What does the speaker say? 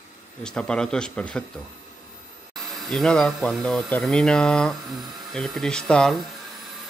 Este aparato es perfecto. Y nada, cuando termina el cristal,